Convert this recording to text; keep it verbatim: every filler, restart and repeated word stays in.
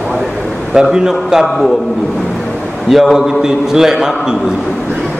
Tapi nak kabur benda. Ya orang kita celek mati sikit.